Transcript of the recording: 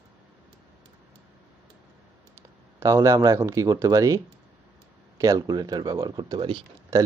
তাহলে আমরা এখন কি করতে পারি? ক্যালকুলেটর ব্যবহার করতে পারি। তাহলে।